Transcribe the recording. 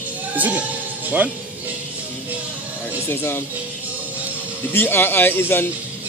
Isn't it? One? Alright, it says the BRI is an